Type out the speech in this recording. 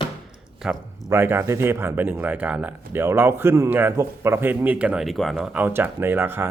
ครับรายการเท่ๆผ่านไปหนึ่งรายการละเดี๋ยวเราขึ้นงานพวกประเภทมีดกันหน่อยดีกว่าเนาะเอาจัดในราคา